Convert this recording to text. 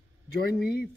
Join me.